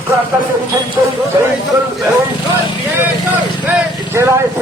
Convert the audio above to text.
জেলায়।